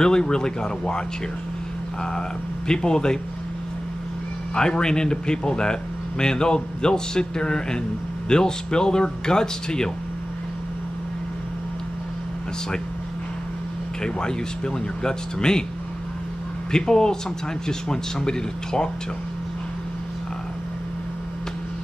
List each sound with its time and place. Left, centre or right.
0.0 s speech: centre
2.7 s speech: centre
4.6 s speech: centre
14.0 s speech: centre
16.7 s speech: centre